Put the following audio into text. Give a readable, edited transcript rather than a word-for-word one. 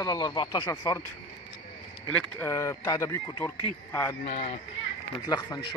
ال 14 فرد بتاع ده بيكو تركي قاعد متلخفن.